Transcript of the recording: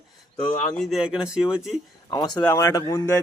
তো আমি যে এখানে শুয়ে বলছি, আমার সাথে আমার একটা বন্ধু আছে।